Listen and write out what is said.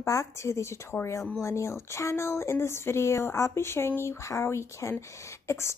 Back to the Tutorial Millennial channel. In this video, I'll be showing you how you can